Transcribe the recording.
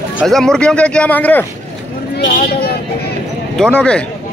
अच्छा, मुर्गियों के क्या मांग रहे हो? दोनों के?